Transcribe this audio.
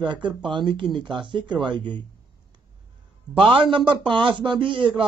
रहकर पानी की निकासी करवाई गई। वार्ड नंबर 5 में भी एक।